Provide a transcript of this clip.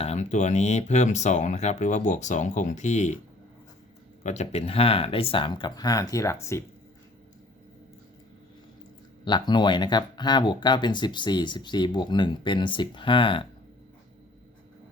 3 ตัวนี้เพิ่ม 2 นะครับ หรือว่าบวก 2 คงที่ ก็จะเป็น 5 ได้ 3 กับ 5 ที่หลัก 10 หลักหน่วยนะครับ5บวก9เป็น 14 14บวก1เป็น 15